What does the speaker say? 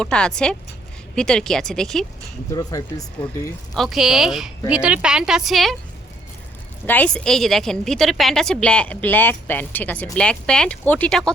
ওটা আছে, ভিতরে কি আছে দেখি। ভিতরে 5 পিস কোটি। ওকে, ভিতরে প্যান্ট আছে গাইস, এই যে দেখেন ভিতরে প্যান্ট আছে, black black pant, ঠিক আছে, ব্ল্যাক প্যান্ট। কোটিটা কত?